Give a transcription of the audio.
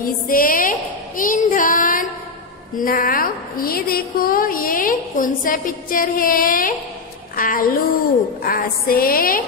से ईंधन। नाउ ये देखो, ये कौन सा पिक्चर है? आलू। आ से।